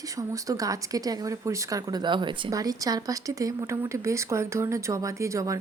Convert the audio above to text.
সমস্ত গাছ কেটে একেবারে পরিষ্কার করে দেওয়া হয়েছে। বাড়ির চারপাশটিতে মোটামুটি বেশ কয়েক ধরনের জবা দিয়ে জবার।